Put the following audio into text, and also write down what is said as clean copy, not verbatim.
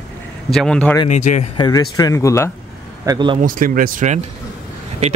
যেমন ধরেন এই যে রেস্টুরেন্টগুলা, এগুলা মুসলিম রেস্টুরেন্ট। এটা।